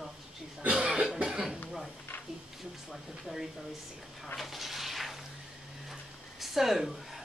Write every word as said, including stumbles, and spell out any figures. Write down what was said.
After two thousand twenty, you're right, he looks like a very, very sick parrot. So,